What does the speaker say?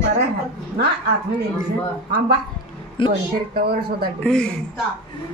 ना हाथ में ले लीजिए। आंबा। फिर कवर सौदा।